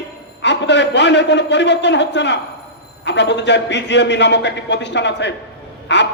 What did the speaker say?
আপনাদের এই বয়ানের কোনো পরিবর্তন হচ্ছে না। আমরা বলতে চাই, বিজিএমই নামক একটি প্রতিষ্ঠান আছে।